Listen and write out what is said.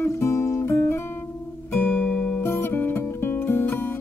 (no speech)